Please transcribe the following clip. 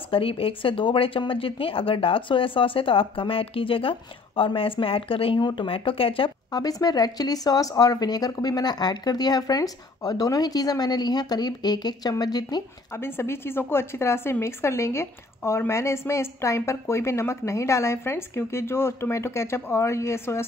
करीब 1 से 2 बड़े चम्मच जितनी। अगर dark soya sauce है तो आप कम ऐड कीजिएगा। और मैं इसमें ऐड कर रही हूँ टोमेटो केचप। अब इसमें red chilli sauce और विनेगर को भी मैंने ऐड कर दिया है फ्रेंड्स, और दोनों ही चीज़ें मैंने ली हैं करीब 1-1 चम्मच जितनी। अब इन सभी चीज़ों को अच्छी तरह से मिक्स कर लेंगे। और मैंने इसमें इस टाइम पर कोई भी नमक नहीं डाला है फ्रेंड्स, क्योंकि जो टोमेटो केचप और ये सोया